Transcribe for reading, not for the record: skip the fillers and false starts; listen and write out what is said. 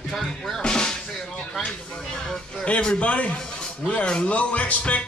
Target warehouse paying all kinds of money to work there. Hey everybody, we are Low Expectations.